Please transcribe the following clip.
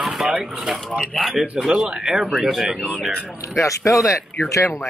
Bikes. It's a little everything on there. Yeah, spell that, your channel name.